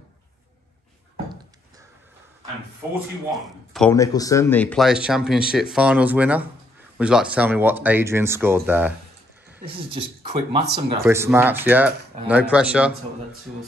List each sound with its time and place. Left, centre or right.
3.7 s speech: centre